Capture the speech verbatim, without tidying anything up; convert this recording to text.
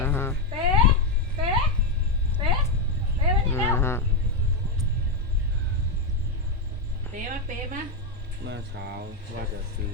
นะฮะ เป๊ะเป๊ะ เป๊ะเป๊ะมานี่เร็ว นะฮะ เป๊ะมาเป๊ะมา เมื่อเช้าว่าจะซื้อ